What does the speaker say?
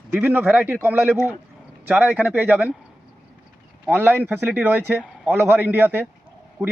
বিভিন্ন ভ্যারাইটির কমলা লেবু চারা এখানে পেয়ে যাবেন। অনলাইন ফ্যাসিলিটি রয়েছে অল ওভার ইন্ডিয়াতে।